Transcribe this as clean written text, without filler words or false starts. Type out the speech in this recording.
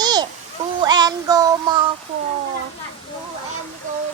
Blue and Gold มอโค Blue and Gold.